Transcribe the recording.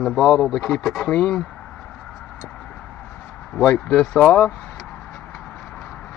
In the bottle to keep it clean. Wipe this off.